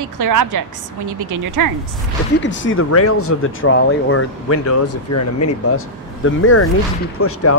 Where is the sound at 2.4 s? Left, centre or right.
Left.